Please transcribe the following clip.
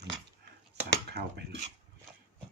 สับเข้าไปเลย